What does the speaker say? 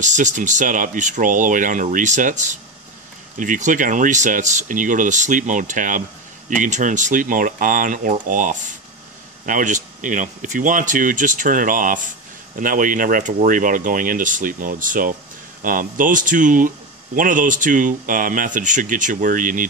System setup, you scroll all the way down to resets. And if you click on resets and you go to the sleep mode tab, you can turn sleep mode on or off. And I would just, if you want to, just turn it off, and that way you never have to worry about it going into sleep mode. So those two, one of those two methods should get you where you need.